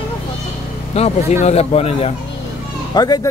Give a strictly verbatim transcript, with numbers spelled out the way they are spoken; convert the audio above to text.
No, pues sí, no se ponen ya. Ok.